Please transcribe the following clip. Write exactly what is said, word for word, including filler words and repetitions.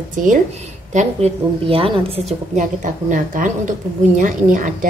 Kecil dan kulit lumpia nanti secukupnya kita gunakan. Untuk bumbunya ini ada.